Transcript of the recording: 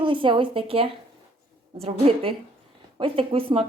Ось таке зробити. Ось таку смак.